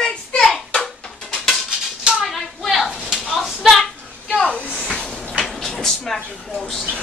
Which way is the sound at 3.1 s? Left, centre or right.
Centre.